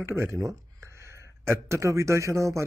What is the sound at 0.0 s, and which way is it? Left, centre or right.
Speech, right.